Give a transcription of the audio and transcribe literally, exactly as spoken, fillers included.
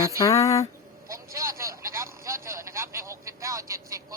นะคะ ผมเชื่อเถอะนะครับ เชื่อเถอะนะครับในหกสิบเก้าเจ็ดสิบคน